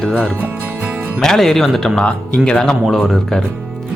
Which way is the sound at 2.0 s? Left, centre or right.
Left.